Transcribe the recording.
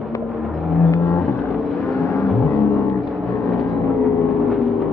(no speech)